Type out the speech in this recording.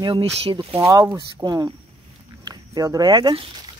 Meu mexido com ovos, com beldroega.